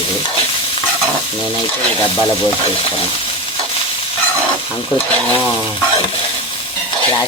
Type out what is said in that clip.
నేనైతే ఈ డబ్బాలో పోసి చేసుకున్నాను. అంకుల్కేమో.